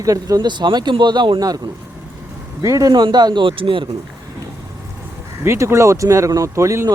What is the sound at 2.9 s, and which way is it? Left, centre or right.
Speech, right.